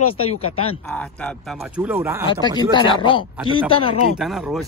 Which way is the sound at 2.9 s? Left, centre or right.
Centre.